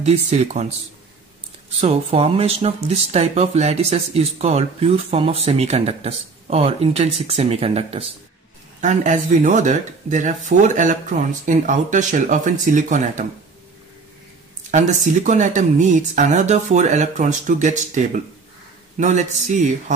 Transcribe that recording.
These silicons. So formation of this type of lattices is called pure form of semiconductors or intrinsic semiconductors. And as we know that there are 4 electrons in outer shell of a silicon atom. And the silicon atom needs another 4 electrons to get stable. Now let's see how